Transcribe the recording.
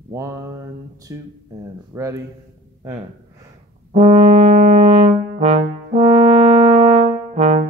1, 2, and ready, and.